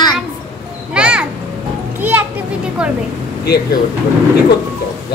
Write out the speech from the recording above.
না, কি অ্যাক্টিভিটি করবে? কি অ্যাক্টিভিটি করবে? কি করতে চাও?